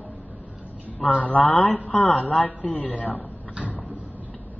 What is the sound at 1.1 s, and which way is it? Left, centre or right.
Speech, left.